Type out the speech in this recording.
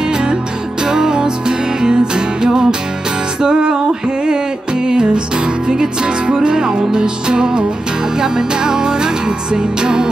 Those plans in your slow hands, fingertips put it on the show. I got me now and I can't say no.